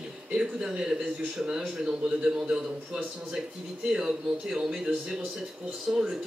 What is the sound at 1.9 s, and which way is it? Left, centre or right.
Speech, centre.